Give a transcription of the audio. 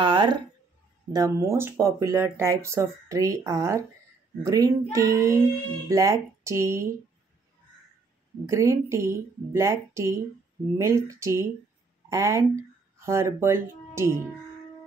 The most popular types of tea are green tea, black tea, milk tea and herbal tea.